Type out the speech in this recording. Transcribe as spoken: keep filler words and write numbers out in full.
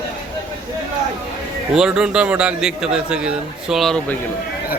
वरडून tomato अगदी देखतात सगळेजण, सोळा रुपये किलो.